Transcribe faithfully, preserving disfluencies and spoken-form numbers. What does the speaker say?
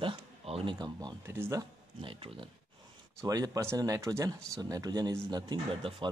The organic compound, that is the nitrogen. So what is the percent of nitrogen? So nitrogen is nothing but the